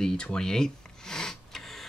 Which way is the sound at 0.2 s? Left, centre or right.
Centre.